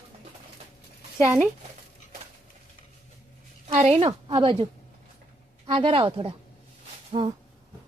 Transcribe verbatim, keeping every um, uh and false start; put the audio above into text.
ચા નહીં? આ રહી નો, આ બાજુ આગળ આવો થોડા. હા.